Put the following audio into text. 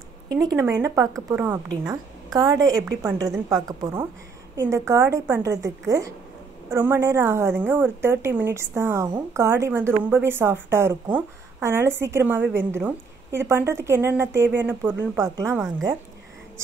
இன்றைக்கி நம்ம என்ன பார்க்க போகிறோம் அப்படின்னா, காடை எப்படி பண்ணுறதுன்னு பார்க்க போகிறோம். இந்த காடை பண்ணுறதுக்கு ரொம்ப நேரம் ஆகாதுங்க, ஒரு 30 மினிட்ஸ் தான் ஆகும். காடை வந்து ரொம்பவே சாஃப்டாக இருக்கும், அதனால் சீக்கிரமாகவே வெந்துடும். இது பண்ணுறதுக்கு என்னென்ன தேவையான பொருள்னு பார்க்கலாம் வாங்க.